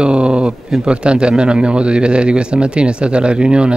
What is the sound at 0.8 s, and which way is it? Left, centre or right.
Speech, right.